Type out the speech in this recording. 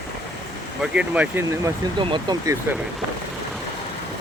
Bucket మషిన్తో మొత్తం తీస్తారు.